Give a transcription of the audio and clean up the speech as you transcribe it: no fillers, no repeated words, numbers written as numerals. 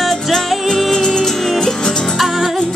Day. I